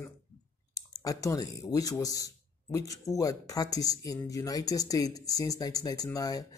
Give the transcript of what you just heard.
Attorney, who had practiced in the United States since 1999.